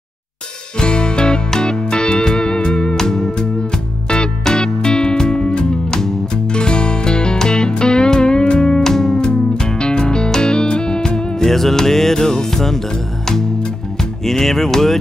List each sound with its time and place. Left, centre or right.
0.7 s music: left
3.0 s music: centre
4.5 s music: left
5.9 s music: centre
6.5 s music: left
8.8 s music: centre
11.3 s music: centre
14.2 s music: centre